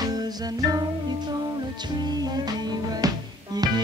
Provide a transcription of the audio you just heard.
'Cause I know you're gonna treat me right. You